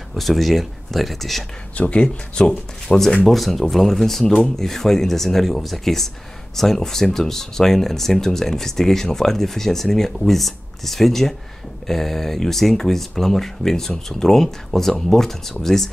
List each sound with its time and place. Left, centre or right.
0.1 s speech: centre
1.8 s speech: left
3.3 s speech: centre